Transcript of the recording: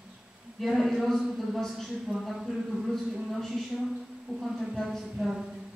Wiara i rozum to dwa skrzydła, na których duch ludzki unosi się ku kontemplacji prawdy.